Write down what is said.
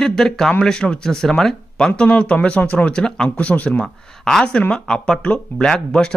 ఇద్దరి కాంబినేషన్ వచ్చిన సినిమానే 1990 సంవత్సరం వచ్చిన అంకుశం సినిమా. ఆ సినిమా అప్పట్లో బ్లాక్ బస్టర్.